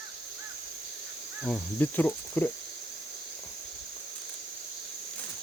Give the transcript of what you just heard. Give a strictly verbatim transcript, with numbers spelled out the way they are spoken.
어, 밑으로. 그래.